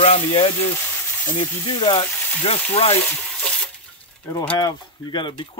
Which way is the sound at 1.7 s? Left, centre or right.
Centre.